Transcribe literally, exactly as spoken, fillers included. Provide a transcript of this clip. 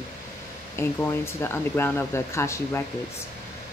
And going to the underground of the Akashi Records.